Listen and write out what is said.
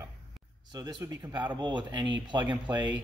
So this would be compatible with any plug and play